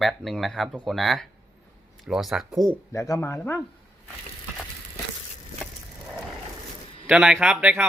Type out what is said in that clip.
ป๊บหนึ่งนะครับทุกคนนะ รอสักครู่เดี๋ยวก็มาแล้วมั้ง เจ้านายครับได้ข้าว